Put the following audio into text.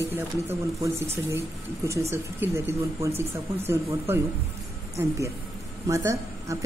केलं आपण इथं 1.6 हे इक्वेशन सबस्टिट्यूट केलं, that is 1.6 upon 7.5 ampere. मग आता आपल्या.